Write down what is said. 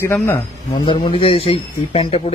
ছিলাম না মন্দারমণিতে, সেই এই প্যান্টটা পরে।